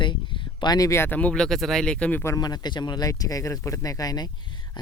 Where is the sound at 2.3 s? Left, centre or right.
Left.